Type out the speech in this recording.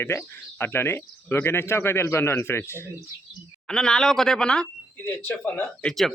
అయితే అట్లనే. Okay, next ఒక అయితే వెళ్ళిపోయినాను ఫ్రెండ్స్. అన్న, నాలుగో కొత్త పనా? ఇది హెచ్ఎఫ్ అన్న. హెచ్ఎఫ్.